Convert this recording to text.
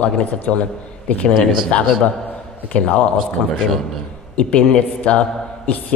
Organisationen, die können Ihnen darüber genauer Auskunft geben. Schauen, ja. Ich bin jetzt da, ich sehe